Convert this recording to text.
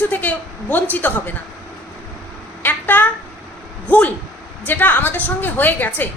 থেকে বঞ্চিত হবে না। একটা ভুল যেটা আমাদের সঙ্গে হয়ে গেছে।